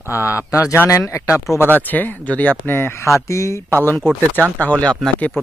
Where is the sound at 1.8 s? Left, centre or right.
Left.